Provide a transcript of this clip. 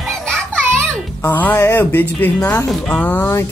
Ah, é, o B de Bernardo. Ah,